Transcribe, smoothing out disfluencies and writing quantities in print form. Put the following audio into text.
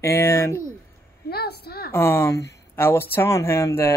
And No, stop. I was telling him that